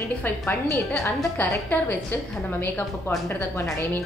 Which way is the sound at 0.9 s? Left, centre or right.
Centre.